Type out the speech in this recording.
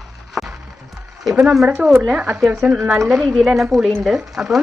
ഇപ്പം നമ്മുടെ ചോറിന് അത്യാവശ്യം നല്ല രീതിയിൽ തന്നെ പുളിയുണ്ട്. അപ്പം